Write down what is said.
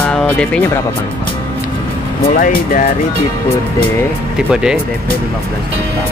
DP-nya berapa, Bang? Mulai dari tipe D. Tipe D. DP 15 juta.